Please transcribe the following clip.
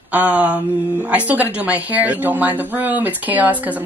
I still gotta do my hair. Don't mind the room. It's chaos because I'm